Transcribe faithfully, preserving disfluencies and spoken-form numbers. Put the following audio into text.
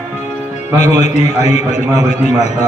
Bhagwati I Padmavati Mata.